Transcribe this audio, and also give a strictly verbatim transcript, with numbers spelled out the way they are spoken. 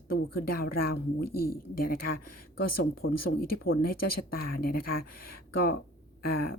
ตรูคือดาวราหูอีกเนี่ยนะคะ ก็ส่งผลส่งอิทธิพลให้เจ้าชะตาเนี่ยนะคะ ก็